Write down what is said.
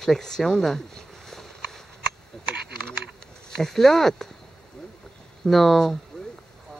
Réflexion dans... Elle flotte! Non.